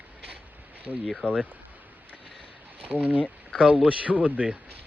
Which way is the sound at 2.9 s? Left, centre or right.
Right.